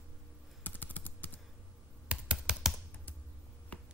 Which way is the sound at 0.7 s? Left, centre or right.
Left.